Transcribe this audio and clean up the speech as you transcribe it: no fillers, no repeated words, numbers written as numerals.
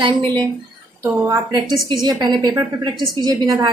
Time मिले तो आप प्रैक्टिस कीजिए, पहले पेपर पे प्रैक्टिस कीजिए बिना धागे।